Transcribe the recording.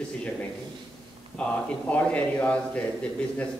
Decision making. In all areas, the business.